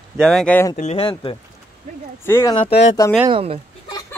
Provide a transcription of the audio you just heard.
Ya ven que ella es inteligente. Sigan ustedes también, hombre.